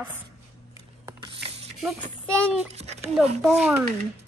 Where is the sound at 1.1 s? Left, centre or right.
Centre.